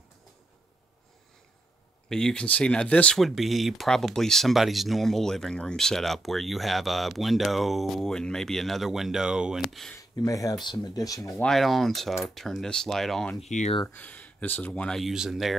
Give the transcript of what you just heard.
But you can see now this would be probably somebody's normal living room setup where you have a window and maybe another window, and you may have some additional light on. So I'll turn this light on here. This is one I use in there.